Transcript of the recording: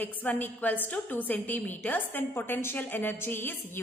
X1 equals to 2 centimeters, then potential energy is U.